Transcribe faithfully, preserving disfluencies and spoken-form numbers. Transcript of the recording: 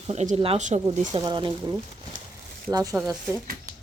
এখন এই যে লাউ শাকও দিছে আবার অনেকগুলো লাউ শাক আছে।